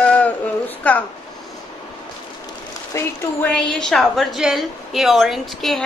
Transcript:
उसका। फिर 2 है ये शावर जेल, ये ऑरेंज के हैं।